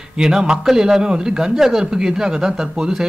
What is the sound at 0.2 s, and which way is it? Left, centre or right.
Speech, centre.